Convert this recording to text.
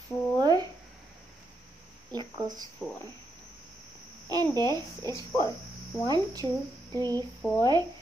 4 equals 4. And this is 4. 1, 2, 3, 4.